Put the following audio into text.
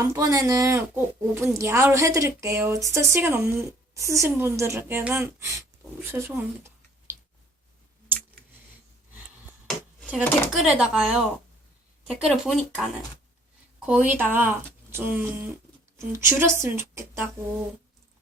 다음번에는 꼭 5분 이하로 해드릴게요. 진짜 시간 없으신 분들에게는 너무 죄송합니다. 제가 댓글에다가요. 댓글을 보니까는 거의 다 좀 줄였으면 좋겠다고.